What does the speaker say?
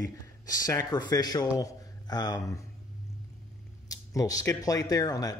Sacrificial little skid plate there on that.